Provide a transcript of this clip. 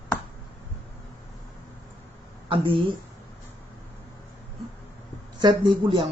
อันนี้ เซตนี้กูเรียง